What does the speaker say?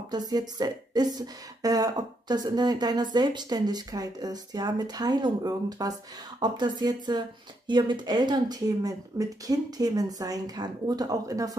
Ob das jetzt ist, ob das in deiner Selbstständigkeit ist, ja, mit Heilung irgendwas, ob das jetzt hier mit Elternthemen, mit Kindthemen sein kann oder auch in der